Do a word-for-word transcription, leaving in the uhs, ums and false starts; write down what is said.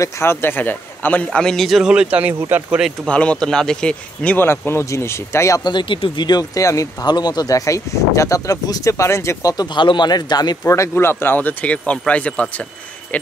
খারাপ দেখা যায়। আমার আমি নিজের হলেই তো আমি হুটহাট করে একটু ভালো মতো না দেখে নিব না কোনো জিনিসই। তাই আপনাদেরকে একটু ভিডিওতে আমি ভালো মতো দেখাই, যাতে আপনারা বুঝতে পারেন যে কত ভালো মানের দামি প্রোডাক্টগুলো আপনারা আমাদের থেকে কম প্রাইসে পাচ্ছেন।